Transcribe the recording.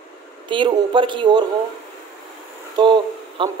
तीर ऊपर की ओर हो तो हम।